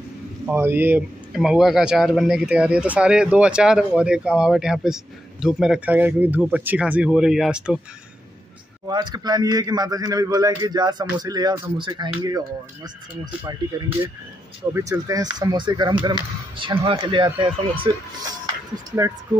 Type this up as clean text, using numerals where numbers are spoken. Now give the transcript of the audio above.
और ये महुआ का अचार बनने की तैयारी है। तो सारे दो अचार और एक अमावट यहाँ पे धूप में रखा गया है क्योंकि धूप अच्छी खासी हो रही है आज। तो आज का प्लान ये है कि माता जी ने भी बोला है कि जा समोसे ले आओ, समोसे खाएंगे और मस्त समोसे पार्टी करेंगे। तो अभी चलते हैं, समोसे गरम गरम छनवा के ले आते हैं समोसे। Let's go.